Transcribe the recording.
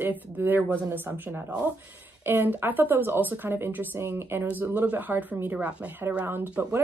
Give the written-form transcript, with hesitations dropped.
If there was an assumption at all. And I thought that was also kind of interesting, and it was a little bit hard for me to wrap my head around. But what